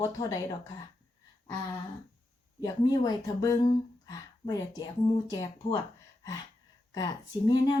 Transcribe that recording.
บ่เท่าใดดอกค่ะ อยากมีไว้ถ้าเบิ่งค่ะบ่อยากแจกหมู่แจกพวกค่ะกะสิมีแนว